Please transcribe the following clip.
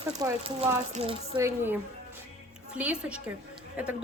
Такої класної синьої флісочки. Я так